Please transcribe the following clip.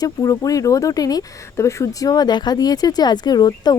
পুরোপুরি রোদ ওঠেনি, তবে সূর্যি মামা দেখা দিয়েছে যে আজকে রোদটা।